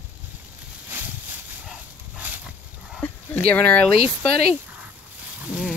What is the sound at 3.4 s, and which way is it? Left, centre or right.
Speech, left.